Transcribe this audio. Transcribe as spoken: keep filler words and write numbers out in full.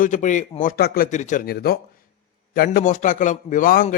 പരിശോധിച്ചപ്പോഴേ മോഷ്ടാക്കളെ തിരിച്ചറിഞ്ഞിരുന്നു. രണ്ട് മോഷ്ടാക്കളും വിവാഹം.